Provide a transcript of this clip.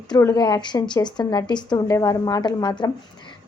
మిత్రులుగా యాక్షన్ చేస్తూ నటిస్తూ ఉండేవారు. మాటలు మాత్రం.